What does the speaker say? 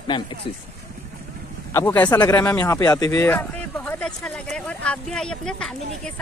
Ma'am excuse, आपको कैसा लग रहा है मैम यहाँ पे आते हुए? यहाँ पे बहुत अच्छा लग रहा है और आप भी आइए अपने फैमिली के साथ।